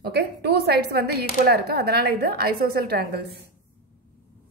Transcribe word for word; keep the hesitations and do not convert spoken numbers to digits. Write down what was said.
Okay, two sides வந்து ஈக்குவலாக இருக்குது, அதனால் இது ஐசோசெல் ட்ரையாங்கிள்ஸ்.